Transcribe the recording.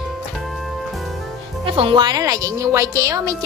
Cái phần quai nó là dạng như quai chéo mấy chị.